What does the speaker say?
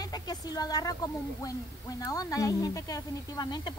Gente que sí lo agarra como buena onda y hay gente que definitivamente.